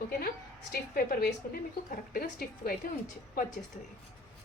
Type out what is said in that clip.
ఓకేనా? Stiff paper వేసుకుంటే మీకు కరెక్ట్గా స్టిఫ్గా అయితే వచ్చేస్తుంది.